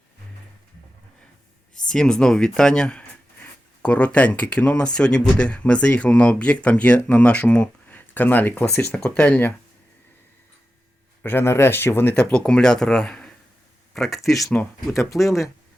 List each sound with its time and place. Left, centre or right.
1.9 s speech: centre
11.2 s speech: left
11.4 s speech: left
12.3 s speech: centre
14.5 s speech: left
15.1 s speech: centre